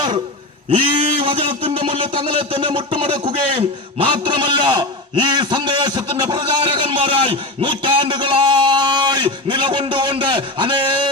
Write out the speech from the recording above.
ഈ വചനത്തിന്റെ മുന്നിൽ തങ്ങളെ തന്നെ മുട്ടുമടക്കുകയും മാത്രമല്ല, ഈ സന്ദേശത്തിന്റെ പ്രചാരകന്മാരായി നൂറ്റാണ്ടുകളായി നിലകൊണ്ടുകൊണ്ട്.